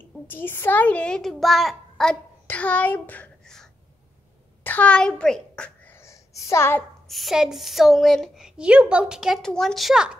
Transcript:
Decided by a tie break, said Zolan. You both get one shot.